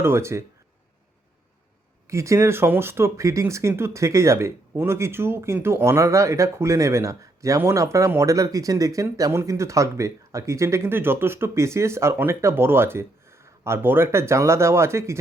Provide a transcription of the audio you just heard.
রয়েছে। কিচেনের সমস্ত ফিটিংস কিন্তু থেকে যাবে, কোনো কিছু কিন্তু অনাররা এটা খুলে নেবে না। যেমন আপনারা মডেলার কিচেন দেখছেন তেমন কিন্তু থাকবে। আর কিচেনটা কিন্তু যথেষ্ট স্পেসিয়াস আর অনেকটা বড় আছে, আর বড় একটা জানলা দেওয়া আছে। কিচেন।